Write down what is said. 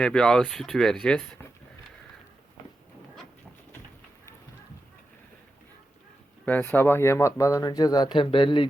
Bir ağız sütü vereceğiz. Ben sabah yem atmadan önce zaten belli.